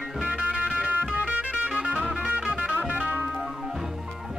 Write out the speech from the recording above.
(no speech)